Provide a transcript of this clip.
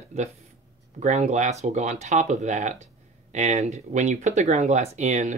The ground glass will go on top of that, and when you put the ground glass in,